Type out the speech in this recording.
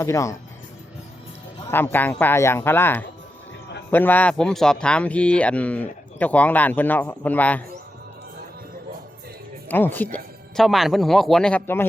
พี่น้อง ท่ามกลางป่ายางพารา เพิ่นว่าผมสอบถามพี่อันเจ้าของร้านเพิ่นเนาะเพิ่นว่า เอ้าคิดชาวบ้านเพิ่นหัวขวนนะครับต้องมา